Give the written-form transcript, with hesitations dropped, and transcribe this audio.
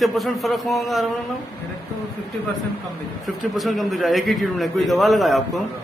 कितने परसेंट फर्क हुआ होगा? मेरे तो 50% कम दिख रहा। 50% कम दिख रहा है। एक ही ट्रीटमेंट है, कोई दवा लगाया आपको?